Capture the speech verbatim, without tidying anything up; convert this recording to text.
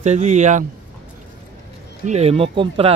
Este día le hemos comprado.